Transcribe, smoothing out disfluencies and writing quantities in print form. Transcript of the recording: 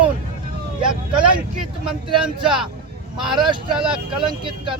या कलंकित मंत्र्यांचा महाराष्ट्राला कलंकित कर.